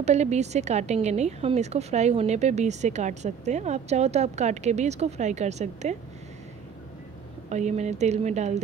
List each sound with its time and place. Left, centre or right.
0.0 s a woman's voice: centre
7.4 s a woman's voice: centre